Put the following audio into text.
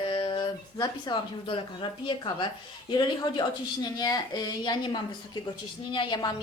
Zapisałam się już do lekarza, piję kawę. Jeżeli chodzi o ciśnienie, ja nie mam wysokiego ciśnienia, ja mam